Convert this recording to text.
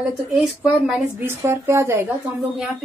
तो a square minus b square पे आ जाएगा। तो हम लोग यहाँ पे।